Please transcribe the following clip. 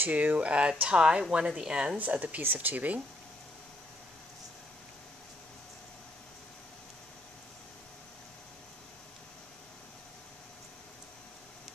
To tie one of the ends of the piece of tubing.